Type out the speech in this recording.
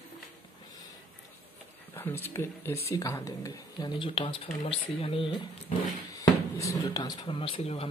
हम इस पर AC कहाँ देंगे, यानी जो ट्रांसफार्मर से, यानी इस जो ट्रांसफार्मर से जो हम।